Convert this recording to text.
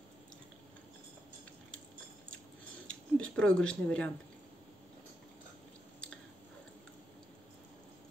Беспроигрышный вариант.